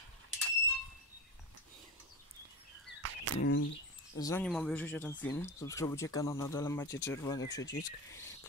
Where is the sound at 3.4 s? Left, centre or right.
Left.